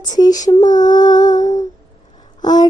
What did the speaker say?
আছিস মা? আর।